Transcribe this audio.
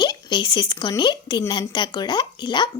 వేసేసుకొని దీన్నంతా కూడా ఇలా.